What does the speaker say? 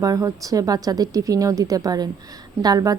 আবার হচ্ছে বাচ্চাদের টিফিনেও দিতে পারেন। ডাল ভাত।